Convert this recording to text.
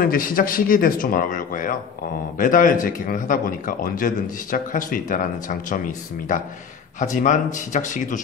이제 시작 시기에 대해서 좀 알아보려고 해요. 매달 이제 개강하다 보니까 언제든지 시작할 수 있다라는 장점이 있습니다. 하지만 시작 시기도